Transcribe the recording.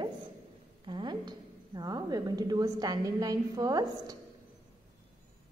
And now we are going to do a standing line first.